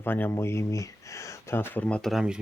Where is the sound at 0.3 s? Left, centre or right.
Left.